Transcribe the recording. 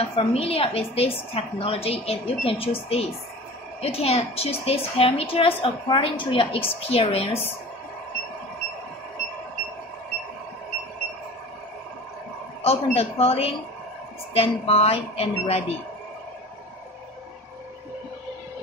Familiar with this technology, and you can choose this. You can choose these parameters according to your experience. Open the cooling, stand by and ready.